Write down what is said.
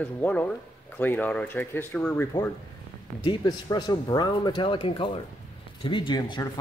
Has one owner, clean AutoCheck history report, deep espresso brown metallic in color. To be GM certified.